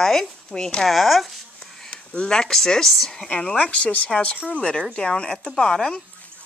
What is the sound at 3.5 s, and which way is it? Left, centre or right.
Speech, left.